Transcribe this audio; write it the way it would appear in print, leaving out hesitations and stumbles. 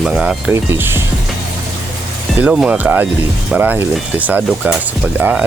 Mga crayfish. Hello mga ka-agri, marahil interesado ka sa pag